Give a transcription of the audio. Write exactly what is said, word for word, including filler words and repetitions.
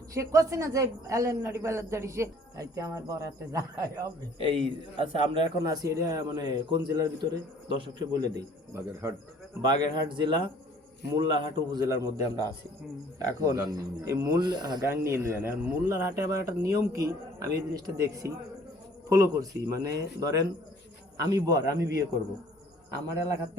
সে করছে না যে এলেন নড়ি বেলার দাঁড়ি সে তাইতে আমার বরাতে যাই হবে। এই আচ্ছা, আমরা এখন আছি এটা মানে কোন জেলার ভিতরে দর্শককে বলে দিই। বাগেরহাট। বাগেরহাট জেলা, মোল্লাহাট উপজেলার মধ্যে আমরা আছি এখন। এই মূল গাংনী ইউনিয়ন। এখন মোল্লারহাটে আবার একটা নিয়ম কি, আমি এই জিনিসটা দেখছি, ফলো করছি। মানে ধরেন আমি বর, আমি বিয়ে করব, আমার এলাকাতে।